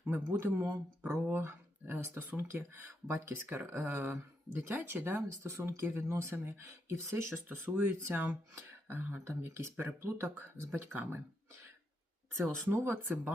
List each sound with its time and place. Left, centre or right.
0.0 s speech: right
8.5 s beatboxing: right
9.2 s speech: right
12.7 s speech: right